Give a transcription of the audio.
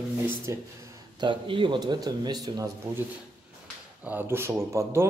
Месте. Так, и вот в этом месте у нас будет душевой поддон.